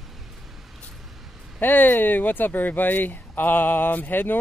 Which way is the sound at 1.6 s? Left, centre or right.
Left.